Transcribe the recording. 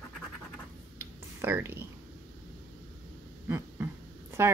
30. Sorry.